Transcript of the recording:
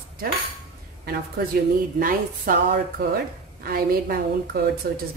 And of course you need nice sour curd. I made my own curd, so it is